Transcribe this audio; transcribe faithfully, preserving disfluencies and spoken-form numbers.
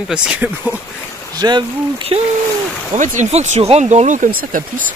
Parce que bon, j'avoue que... En fait, une fois que tu rentres dans l'eau comme ça, t'as plus.